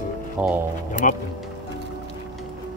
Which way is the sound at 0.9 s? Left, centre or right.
Left.